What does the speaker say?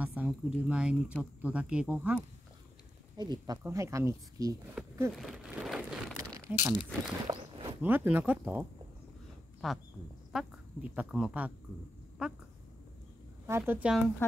さん来る前にちょっとだけご飯。はい、立派くん。はい、噛みつきくん。はい、噛みつきくん。もらってなかった？パクパク。立派くんもパクパク。ハートちゃん。